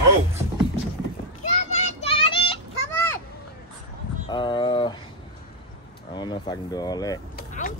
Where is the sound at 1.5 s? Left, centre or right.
Centre.